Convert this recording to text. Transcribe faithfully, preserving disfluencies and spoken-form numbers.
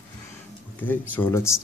Okay, so let's.